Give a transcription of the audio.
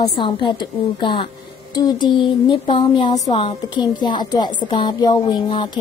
ဆောင်ဖက်တစ်ဦးက သူသည် နှစ်ပေါင်းများစွာ သခင်ဘုရားအတွက် စကားပြောဝေငှခဲ့။